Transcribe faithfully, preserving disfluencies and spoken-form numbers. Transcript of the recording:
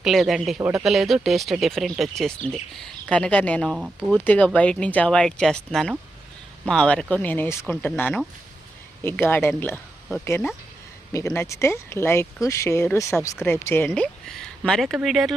లేదండి, ఉడకలేదు, taste different వచ్చేసింది. కనుక నేను పూర్తిగా బయట నుంచి అవాయిడ్ చేస్తున్నాను. మా వరకు నేను వేసుకుంటున్నాను ఈ గార్డెన్లో. ఓకేనా? మీకు నచ్చితే like, share, subscribe చేయండి. మరొక వీడియోలో.